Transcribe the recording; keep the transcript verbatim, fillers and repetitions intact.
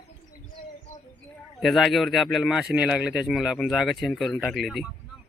त्या जागेवरती आपल्याला मासे नाही लागले, त्याच्यामुळे आपण जागा चेंज करून टाकली ती.